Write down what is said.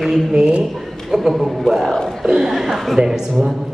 Need me? Well, there's one.